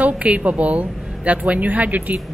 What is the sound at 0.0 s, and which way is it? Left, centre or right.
A woman's voice, right.